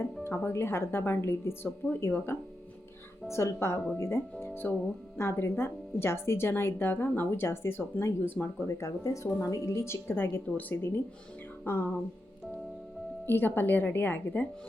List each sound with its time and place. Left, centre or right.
0.4 s a woman's voice: left
1.6 s speech: left
2.0 s a woman's voice: left
8.6 s a woman's voice: left
13.2 s speech: left